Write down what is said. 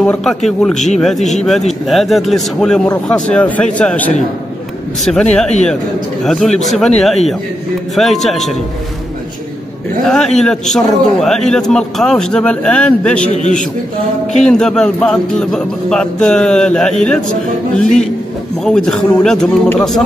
ورقة كيقول لك جيب هذه جيب هذه. العدد اللي سحبوا لهم الرخص فايته 20 بصفة نهائية، هادو اللي بصفة نهائية فايته 20. عائلات تشردوا، عائلات ما لقاوش دابا الآن باش يعيشوا. كاين دابا بعض العائلات اللي بغاو يدخلوا ولادهم المدرسة.